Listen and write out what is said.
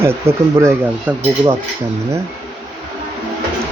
Evet, bakın buraya geldi. Sen Google'a attı kendine.